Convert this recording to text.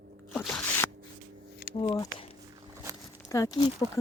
Отак. От. Так, і покажу.